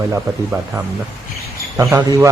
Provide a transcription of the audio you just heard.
เวลาปฏิบัติธรรมนะ ทั้งๆที่ว่า